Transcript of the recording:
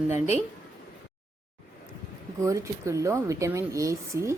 ఉందండి. గోరుచిక్కుల్లో vitamin A, C.